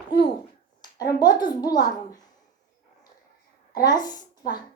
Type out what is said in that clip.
Ну, роботу з булавами. Раз, два.